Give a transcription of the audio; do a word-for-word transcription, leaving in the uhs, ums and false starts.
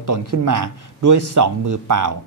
ตนขึ้นมาด้วยสองมือเปล่า